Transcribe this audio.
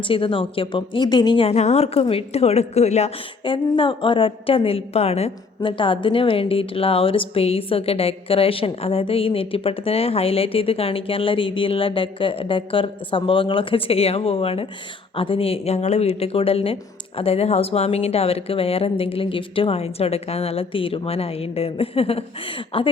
ചെയ്ത് നോക്കിയപ്പം ഇതിനി ഞാൻ ആർക്കും വിട്ടു കൊടുക്കില്ല എന്ന ഒരൊറ്റ നിൽപ്പാണ്. എന്നിട്ട് അതിന് വേണ്ടിയിട്ടുള്ള ആ ഒരു സ്പേസൊക്കെ ഡെക്കറേഷൻ, അതായത് ഈ നെറ്റിപ്പട്ടത്തിനെ ഹൈലൈറ്റ് ചെയ്ത് കാണിക്കാനുള്ള രീതിയിലുള്ള ഡെക്കർ സംഭവങ്ങളൊക്കെ ചെയ്യാൻ പോവുകയാണ്. അതിന് ഞങ്ങൾ വീട്ടിൽ കൂടലിന്, അതായത് ഹൗസ് വാമിങ്ങിന്റെ അവർക്ക് വേറെ എന്തെങ്കിലും ഗിഫ്റ്റ് വാങ്ങിച്ചു കൊടുക്കാന്നുള്ള തീരുമാനമായിട്ടുണ്ട്. അത്.